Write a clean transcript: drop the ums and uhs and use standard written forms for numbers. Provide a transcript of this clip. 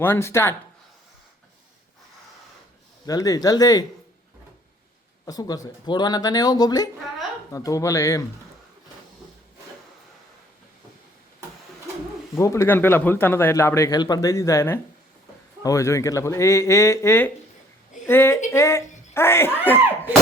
1, start. જલ્દી જલ્દી. શું કરશે? ફોડવાના તને એવું ગોપલી? હા, તો ભલે એમ. ગોપલી ગન પેલા ફૂલતા નતા એટલે આપણે એક હેલ્પર દઈ દીધા એને. હવે જોઈ કેટલા ફૂલ. એ એ એ એ એ એ.